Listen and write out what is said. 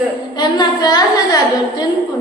ಎನ್ನ ಕೆಲಸದ ತಿನ್ಪು.